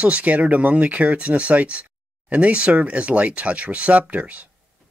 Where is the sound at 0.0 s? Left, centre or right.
Right.